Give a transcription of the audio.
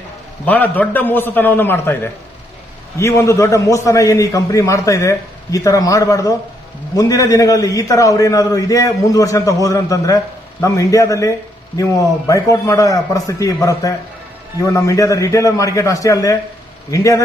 ಬಹಳ ದೊಡ್ಡ ಮೋಸತನವನ್ನು ಮಾಡ್ತಾ ಇದೆ. ಈ ಒಂದು ದೊಡ್ಡ ಮೋಸತನ ಏನು ಈ ಕಂಪನಿ ಮಾಡ್ತಾ ಇದೆ, ಈ ತರ ಮಾಡಬಾರ್ದು. ಮುಂದಿನ ದಿನಗಳಲ್ಲಿ ಈ ತರ ಅವರೇನಾದ್ರೂ ಇದೇ ಮುಂದುವರ್ಷಂತ ಹೋದ್ರಂತಂದ್ರೆ ನಮ್ಮ ಇಂಡಿಯಾದಲ್ಲಿ ನೀವು ಬೈಕೌಟ್ ಮಾಡೋ ಪರಿಸ್ಥಿತಿ ಬರುತ್ತೆ. ನೀವು ನಮ್ಮ ಇಂಡಿಯಾದ ರಿಟೇಲರ್ ಮಾರ್ಕೆಟ್ ಅಷ್ಟೇ ಅಲ್ಲದೆ ಇಂಡಿಯಾದಲ್ಲಿ.